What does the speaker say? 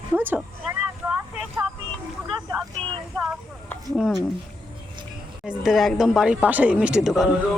বুঝছো? একদম বাড়ির পাশেই মিষ্টির দোকান।